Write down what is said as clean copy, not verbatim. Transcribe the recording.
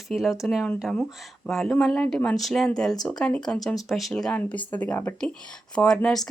Feel అవుతూనే ఉంటాము. వాళ్ళు మనలాంటి మనుషులే అని తెలుసు, కానీ కొంచెం స్పెషల్గా అనిపిస్తుంది కాబట్టి ఫారినర్స్.